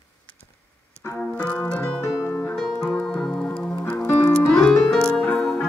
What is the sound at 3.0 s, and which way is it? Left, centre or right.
Music, centre.